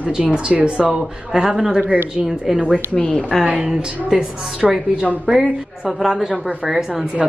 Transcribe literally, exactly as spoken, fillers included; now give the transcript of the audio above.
The jeans too. So I have another pair of jeans in with me and this stripy jumper. So I'll put on the jumper first and then see how